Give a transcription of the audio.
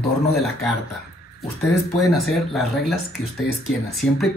Contorno de la carta. Ustedes pueden hacer las reglas que ustedes quieran, siempre y